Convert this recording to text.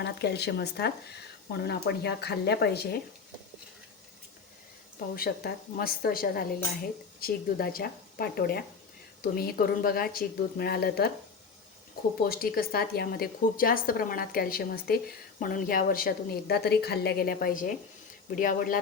Calcium असतात, म्हणून आपण ह्या खाल्ल्या पाहिजे. पाहू शकतात, मस्त अशा झालेल्या आहेत चीक दुधाच्या पाटोड्या. तुम्हीही करून बघा, चीक दूध मिळालं तर. खूप पौष्टिक असतात, यामध्ये खूप जास्त प्रमाणात कॅल्शियम असते, म्हणून ह्या वर्षातून एकदा तरी खाल्ल्या गेल्या पाहिजे. व्हिडिओ आवडला.